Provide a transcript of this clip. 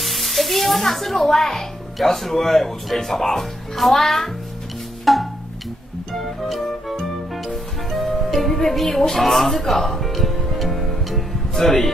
Baby，我想吃卤味。不要吃卤味，我煮给你吃好不好？好啊。Baby，我想吃这个。这里。